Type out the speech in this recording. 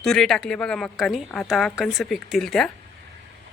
तुरे टाकले बघा मक्कानी, आता कणसं फेकतील त्या.